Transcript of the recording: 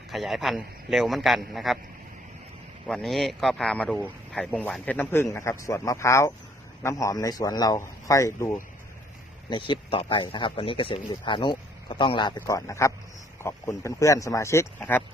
ขยายพันธุ์เร็วเหมือนกันนะครับ วันนี้ก็พามาดูไผ่บงหวานเพชรน้ำผึ้งนะครับส่วนมะพร้าวน้ำหอมในสวนเราค่อยดู ในคลิปต่อไปนะครับ วันนี้เกษตรบัณฑิตพานุก็ต้องลาไปก่อนนะครับ ขอบคุณเพื่อนๆสมาชิกนะครับ